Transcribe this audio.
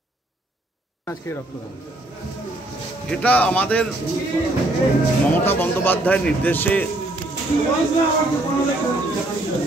আজকে রক্তদান এটা আমাদের মমতা বন্দ্যোপাধ্যায়ের নির্দেশে।